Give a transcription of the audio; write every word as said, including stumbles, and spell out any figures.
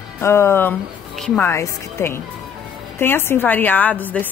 Ahn, que mais que tem? Tem, assim, variados desse.